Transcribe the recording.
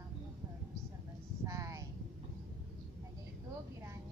Kamu baru selesai. Hanya itu kiranya.